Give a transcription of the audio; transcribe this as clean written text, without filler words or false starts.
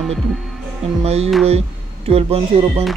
പറ്റും. MIUI 12.0.